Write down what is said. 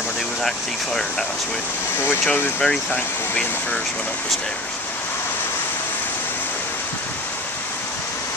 Who was actually fired last week, for which I was very thankful being the first one up the stairs.